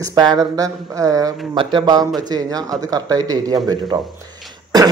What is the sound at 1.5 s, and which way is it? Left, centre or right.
Speech, right.